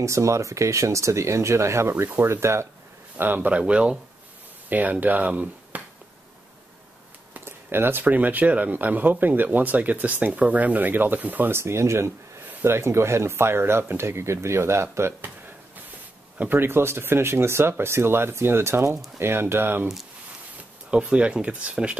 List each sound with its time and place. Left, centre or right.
0.0 s speech: right
3.2 s speech: right
7.3 s speech: right
11.5 s speech: right
12.4 s speech: right
16.3 s speech: right
20.9 s speech: centre